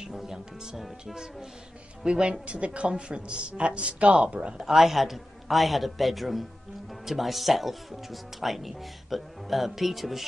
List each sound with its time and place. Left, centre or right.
0.0 s a woman's voice: centre; by 4.6 s right
4.6 s speech: centre